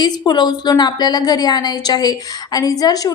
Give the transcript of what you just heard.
तीच फुलं उचलून आपल्याला घरी आणायची आहे. आणि जर